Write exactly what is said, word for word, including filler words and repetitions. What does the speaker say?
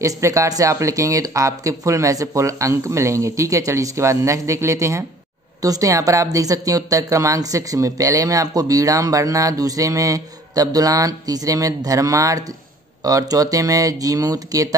इस प्रकार से आप लिखेंगे तो आपके फुल में से फुल अंक मिलेंगे। ठीक है, चलिए इसके बाद नेक्स्ट देख लेते हैं। दोस्तों यहाँ पर आप देख सकते हैं उत्तर क्रमांक सिक्स में पहले में आपको बीड़ाम भरना, दूसरे में तब्दुलान, तीसरे में धर्मार्थ और चौथे में जीमूत केता।